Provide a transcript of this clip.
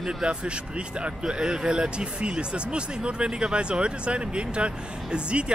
Dafür spricht aktuell relativ vieles. Das muss nicht notwendigerweise heute sein, im Gegenteil, es sieht ja